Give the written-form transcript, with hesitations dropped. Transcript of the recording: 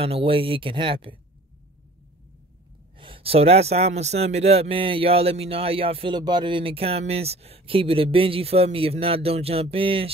The way it can happen. So that's how I'm gonna sum it up, man. Y'all let me know how y'all feel about it in the comments. Keep it a Benji for me. If not, don't jump in.